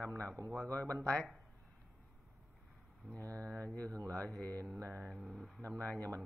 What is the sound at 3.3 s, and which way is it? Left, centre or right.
Mantra, left.